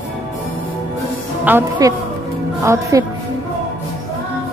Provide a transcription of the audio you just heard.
Outfit. Outfit.